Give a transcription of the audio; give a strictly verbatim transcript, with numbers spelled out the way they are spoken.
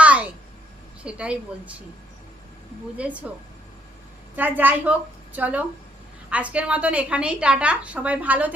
সেটাই বলছি, বুঝেছো? তা যাই হোক, চলো আজকের মতন এখানেই টাটা। সবাই ভালো।